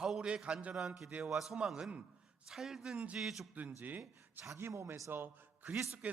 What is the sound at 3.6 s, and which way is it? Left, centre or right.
Speech, right.